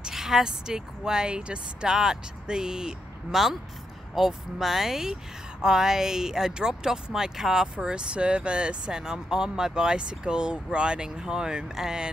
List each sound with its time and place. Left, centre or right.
0.0 s speech: centre
7.6 s speech: centre